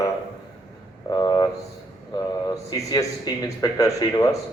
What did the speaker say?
CCS team inspector Srinivas.